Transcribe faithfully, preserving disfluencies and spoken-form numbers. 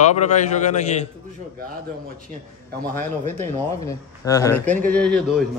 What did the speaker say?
Obra vai jogando aqui. É tudo jogado, é uma motinha, é uma Raia noventa e nove, né? Uhum. A mecânica já é G dois, mas